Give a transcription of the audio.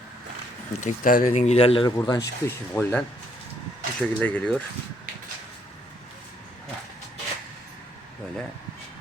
Tek dairenin giderleri buradan çıktığı için holden bu şekilde geliyor. Böyle.